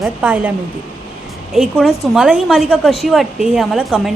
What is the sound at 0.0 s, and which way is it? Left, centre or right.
Speech, centre.